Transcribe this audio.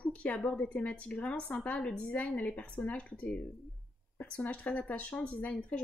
Qui aborde des thématiques vraiment sympas, le design, les personnages, tout est personnages très attachants, design très